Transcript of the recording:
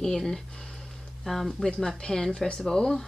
In with my pen first of all.